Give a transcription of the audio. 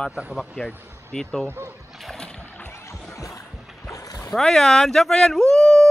Bata ka backyard. Dito. Brian! Jump, Brian! Woo!